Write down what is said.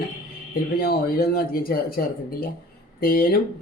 ഇതിലിപ്പോൾ ഞാൻ ഓയിലൊന്നും അധികം ചേർത്തിട്ടില്ല. തേനും.